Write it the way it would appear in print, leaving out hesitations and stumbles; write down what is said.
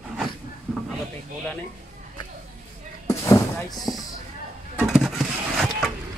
Abot ay bulan eh. Guys.